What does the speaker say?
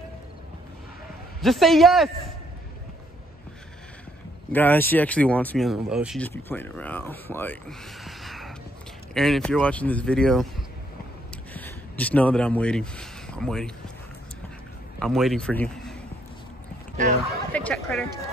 Just say yes! Guys, she actually wants me on the low. She just be playing around. Like, Erin, if you're watching this video, just know that I'm waiting. I'm waiting. I'm waiting for you. Yeah. Big check, critter.